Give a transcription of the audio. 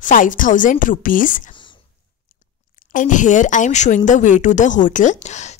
5,000 rupees. And here I am showing the way to the hotel.